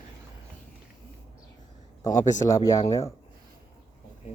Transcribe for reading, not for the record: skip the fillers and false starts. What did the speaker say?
ต้องเอาไปสลับยางแล้ว โอเค